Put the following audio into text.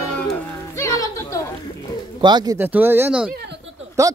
Sígalo, Toto. Cuaqui, te estuve viendo. Sígalo, Toto.